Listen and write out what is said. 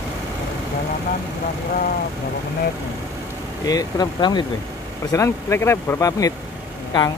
Perjalanan kira-kira berapa menit? Berapa menit nih? Perjalanan kira-kira berapa menit, Kang?